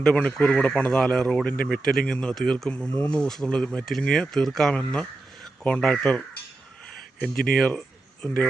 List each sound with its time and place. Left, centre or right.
0.1 s speech: centre
4.8 s speech: centre